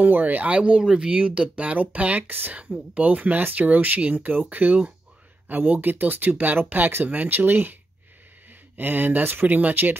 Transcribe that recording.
Don't worry, I will review the battle packs, both Master Roshi and Goku. I will get those two battle packs eventually. And that's pretty much it.